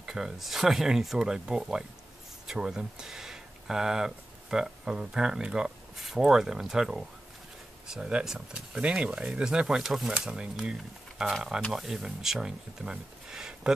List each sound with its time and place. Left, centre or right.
0.0 s speech: centre